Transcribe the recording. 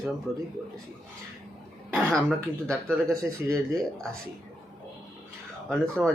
প্রতি করতেছি। আমরা কিন্তু ডাক্তারের কাছে সিরিয়াল দিয়ে আসি। অনেক সময়।